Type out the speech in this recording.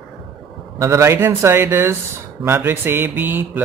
Now the right hand side is matrix AB